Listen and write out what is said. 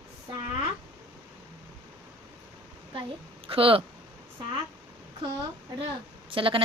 सा काय? ख. सा ख र. चला.